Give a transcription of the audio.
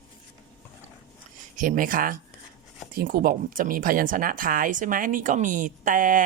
เห็นไหมคะ ที่ครูบอกจะมีพยัญชนะท้ายใช่ไหมนี่ก็มีแต่